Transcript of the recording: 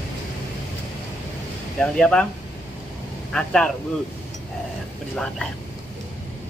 Yang dia apa? Acar. Pedes banget.